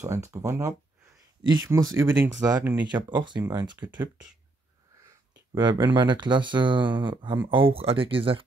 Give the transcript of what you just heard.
Zu 1 gewonnen haben. Ich muss übrigens sagen, ich habe auch 7-1 getippt. In meiner Klasse haben auch alle gesagt,